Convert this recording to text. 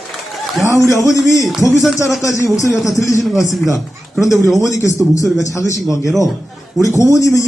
야, 우리 아버님이 덕유산 자락까지 목소리가 다 들리시는 것 같습니다. 그런데 우리 어머니께서 또 목소리가 작으신 관계로 우리 고모님은.